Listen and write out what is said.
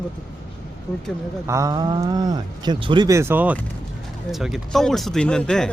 것도 볼 겸 해가지고. 아, 그냥 조립해서 네. 저기 떠올 수도 있는데.